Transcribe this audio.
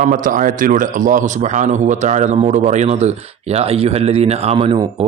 ആയത്തിലൂടെ അള്ളാഹു സുബ്ഹാനഹു വ തആല നമ്മോട് പറയുന്നത്, യാ അയ്യുഹല്ലദീന ആമനു, ഓ